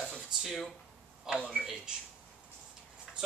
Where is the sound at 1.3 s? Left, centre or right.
Centre.